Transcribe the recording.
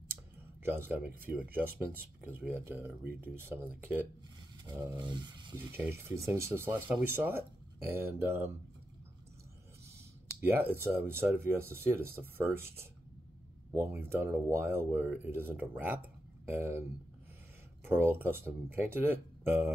John's got to make a few adjustments because we had to redo some of the kit. Because he changed a few things since last time we saw it. And yeah, it's I'm excited for you guys to see it. It's the first one we've done in a while where it isn't a wrap, and Pearl custom painted it.